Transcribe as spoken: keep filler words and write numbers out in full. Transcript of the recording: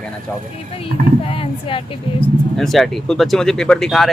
कहना चाहोगे? Paper easy था, N C E R T based था। N C E R T. कुछ बच्चे मुझे पेपर दिखा रहे।